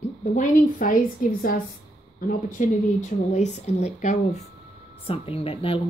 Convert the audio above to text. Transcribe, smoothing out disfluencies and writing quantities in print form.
The waning phase gives us an opportunity to release and let go of something that no longer